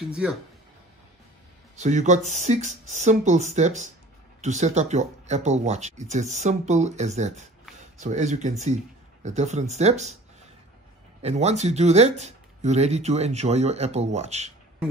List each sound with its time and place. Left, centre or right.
0.1 s speech: centre
1.8 s speech: right
11.2 s speech: right